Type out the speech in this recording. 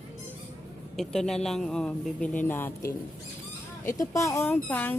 Ito na lang, oh, bibili natin. Ito pa, oh, pang.